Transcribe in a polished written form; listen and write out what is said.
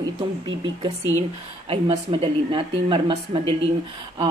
Itong bibigkasin ay mas madali natin, mas madaling